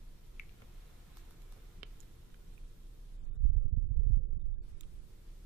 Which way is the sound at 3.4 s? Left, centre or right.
Right.